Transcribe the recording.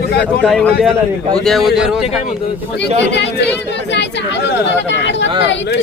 काय उद्या येणार आहे? उद्या उद्या रोज. तिथे द्यायची, मग जायचं. आम्ही तुम्हाला काय अडवत नाही.